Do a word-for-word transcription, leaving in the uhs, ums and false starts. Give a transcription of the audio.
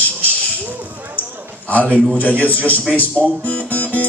Aleluya. Y es Dios mismo.